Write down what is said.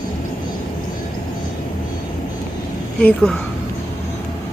에이구.